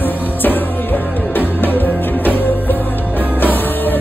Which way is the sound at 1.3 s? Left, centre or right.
Left.